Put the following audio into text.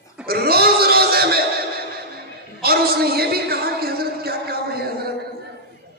रोज रोजे में। और उसने ये भी कहा कि हजरत क्या काम है हजरत?